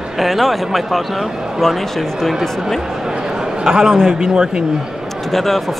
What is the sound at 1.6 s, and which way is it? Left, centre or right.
Speech, centre.